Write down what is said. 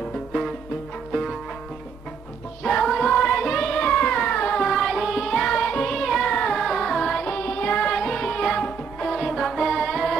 شاوروا عليا عليا عليا عليا عليا. الغيبة.